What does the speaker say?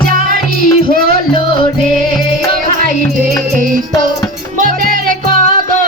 জারি হলো রে ভাই রে, এই তো মোদের কদম।